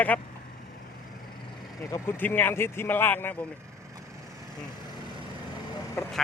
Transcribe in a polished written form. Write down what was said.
ครับ นี่ขอบคุณทีมงานที่มาลากนะครับผมนี่ รถไถ